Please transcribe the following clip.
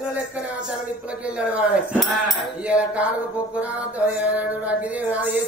లెక్కన తన నిప్పులకి వెళ్ళాడు వాడే. ఇవాళ కాలుకు పొక్కు రావద్దు. అగ్గిదేవి.